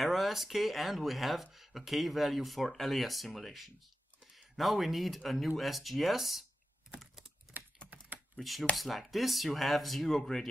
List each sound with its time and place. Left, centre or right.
0.0 s speech: centre
7.5 s typing: right
8.4 s speech: centre